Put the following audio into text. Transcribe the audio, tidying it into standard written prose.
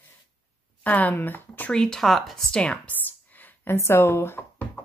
treetop stamps. And so